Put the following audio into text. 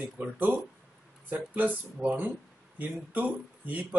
Equal to z plus 1 into e.